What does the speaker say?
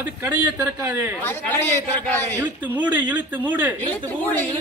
கடையை திறக்காதே, கடையை திறக்காதே. இழுத்து மூடு, இழுத்து மூடு, இழுத்து மூடு.